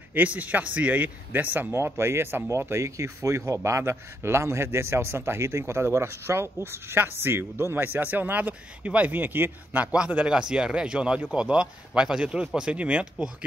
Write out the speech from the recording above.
Esse chassi aí dessa moto aí, essa moto aí que foi roubada lá no Residencial Santa Rita, encontrado agora só o chassi. O dono vai ser acionado e vai vir aqui na quarta delegacia regional de Codó, vai fazer todo o procedimento, porque